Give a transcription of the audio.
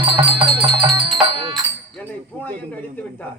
என்னை பூனை என்று அடித்து விட்டார்.